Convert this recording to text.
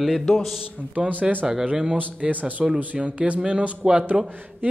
2. Entonces agarremos esa solución que es menos 4 y